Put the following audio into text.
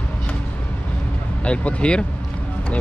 I'll put here.